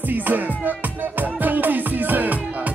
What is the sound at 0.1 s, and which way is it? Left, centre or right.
Music, right.